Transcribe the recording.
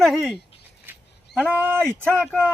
નહીં અને આ ઈચ્છા કે.